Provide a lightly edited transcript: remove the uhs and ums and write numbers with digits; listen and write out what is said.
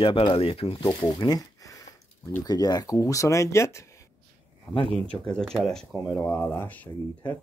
Ugye belelépünk topogni, mondjuk egy EQ21-et. Megint csak ez a cseles kameraállás segíthet.